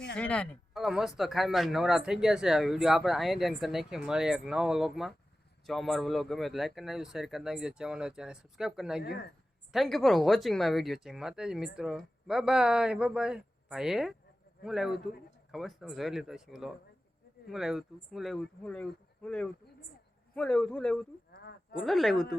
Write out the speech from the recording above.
શેણાની. ચાલો, મસ્ત ખાઈ મારી નવરા થઈ ગયા છે. હવે વિડીયો આપણે અહીંયા જ એન્ડ કરી નાખીએ. મળીએ એક નવો વ્લોગમાં. જો અમારો વ્લોગ ગમે તો લાઈક કરી નાખજો, શેર કરી નાખજો, ચેનલ સબસ્ક્રાઈબ કરી નાખજો. Thank you for watching my video. છે માતાજી મિત્રો, bye bye, bye bye. ભાઈએ હું લાવ્યું તું ખબર છે? તમે જોઈ લીધો છે વ્લોગ. હું લાવ્યું તું, હું લાવ્યું તું, હું લાવ્યું તું, હું લાવ્યું તું, હું લાવ્યું તું, હું લાવ્યું તું? કુલર લાવ્યું તું.